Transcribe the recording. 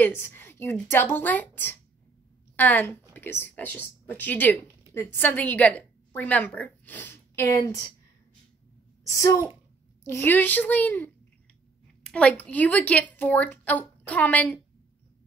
Is you double it, because that's just what you do. It's something you gotta remember. And so usually, like, you would get 4 common.